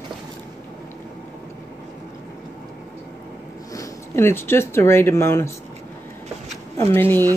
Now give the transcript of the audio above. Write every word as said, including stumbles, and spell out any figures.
And it's just the right amount of a mini.